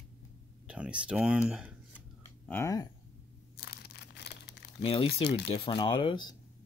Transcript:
Toni Storm. Alright. I mean, at least they were different autos.